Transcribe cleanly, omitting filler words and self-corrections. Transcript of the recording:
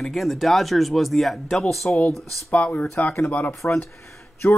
And again, the Dodgers was the double sold spot we were talking about up front. George.